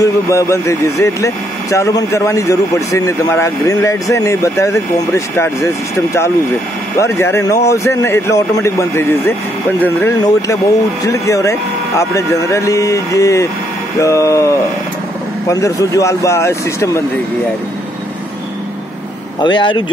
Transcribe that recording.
બંધ થઈ જશે, એટલે ચાલુ બંધ કરવાની જરૂર પડશે નહીં તમારે. આ ગ્રીન લાઇટ છે ને એ બતાવે છે કોમ્પ્રેસ સ્ટાર્ટ છે, સિસ્ટમ ચાલુ છે, બરાબર. જ્યારે 9 આવશે ને એટલે ઓટોમેટિક બંધ થઈ જશે. પણ જનરલી 9 એટલે બહુ ચીડ કહેવાય. આપણે જનરલી જે 1500 જો હાલ સિસ્ટમ બંધ થઈ ગઈ યાર. હવે આ.